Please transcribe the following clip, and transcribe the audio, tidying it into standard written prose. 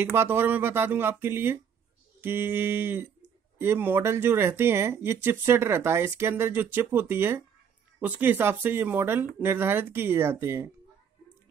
एक बात और मैं बता दूं आपके लिए कि ये मॉडल जो रहते हैं ये चिपसेट रहता है, इसके अंदर जो चिप होती है उसके हिसाब से ये मॉडल निर्धारित किए जाते हैं।